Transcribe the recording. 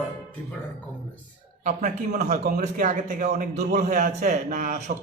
ত্রিপুরার কংগ্রেস। আপনার কি মনে হয়, কংগ্রেস কি আগে থেকে অনেক দুর্বল হয়ে আছে না শক্ত?